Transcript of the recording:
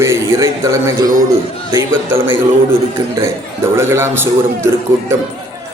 இறை தலைமைகளோடு தெய்வ தலைமைகளோடு இருக்கின்ற இந்த உலகெல்லாம் சிவரும் திருக்கூட்டம்.